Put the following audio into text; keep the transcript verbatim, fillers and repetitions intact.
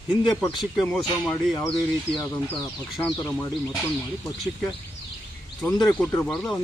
ಹಿಂದೆ ಪಕ್ಷಕ್ಕೆ ಮೋಸ ಮಾಡಿ, ಯಾವುದೇ ರೀತಿಯಾದಂಥ ಪಕ್ಷಾಂತರ ಮಾಡಿ, ಮತ್ತೊಂದು ಮಾಡಿ ಪಕ್ಷಕ್ಕೆ ತೊಂದರೆ ಕೊಟ್ಟಿರಬಾರ್ದು.